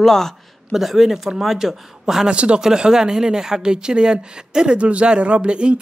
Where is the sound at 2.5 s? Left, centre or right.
Centre.